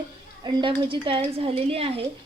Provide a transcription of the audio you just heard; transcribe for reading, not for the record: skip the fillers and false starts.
अंडा भजी तयार झालेली आहे.